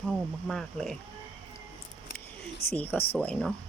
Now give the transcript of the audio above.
อบมากๆเลย สีก็สวยเนาะ